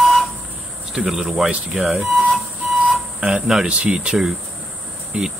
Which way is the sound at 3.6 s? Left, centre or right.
Centre.